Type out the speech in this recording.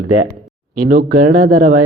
ಇನ್ನು ಕನ್ನಡ ಧಾರಾವಾಹಿ.